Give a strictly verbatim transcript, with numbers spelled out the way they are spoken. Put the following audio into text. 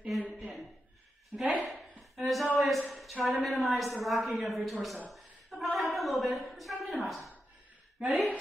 in, in. Okay? And as always, try to minimize the rocking of your torso. It'll probably happen a little bit, but try to minimize it. Ready?